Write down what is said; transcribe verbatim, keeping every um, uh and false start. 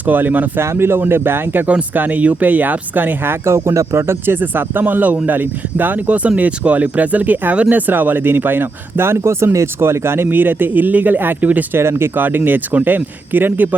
మన ఫ్యామిలీలో ఉండే బ్యాంక్ అకౌంట్స్ కానీ యూపీఐ యాప్స్ కానీ హ్యాక్ అవ్వకుండా ప్రొటెక్ట్ చేసే సత్తా మనలో ఉండాలి. దానికోసం నేర్చుకోవాలి. ప్రజలకి అవేర్నెస్ రావాలి దీనిపైన, దానికోసం నేర్చుకోవాలి. కానీ మీరైతే ఇల్లీగల్ యాక్టివిటీస్ చేయడానికి కార్డింగ్ నేర్చుకుంటే కిరణ్కి.